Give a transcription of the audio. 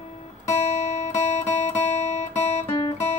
(no speech)